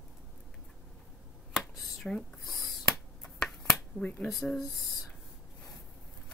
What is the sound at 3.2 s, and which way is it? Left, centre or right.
Finger snapping, centre.